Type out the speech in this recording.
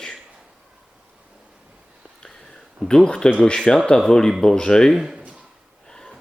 Duch tego świata woli Bożej.